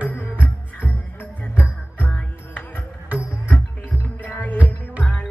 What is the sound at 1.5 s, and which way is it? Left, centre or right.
Music, left.